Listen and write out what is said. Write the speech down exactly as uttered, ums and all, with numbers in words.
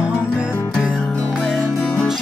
Along with a pillow and your